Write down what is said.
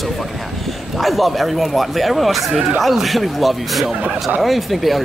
So fucking happy. I love everyone watching. Like, everyone watches this video, dude. I literally love you so much. Like, I don't even think they understand.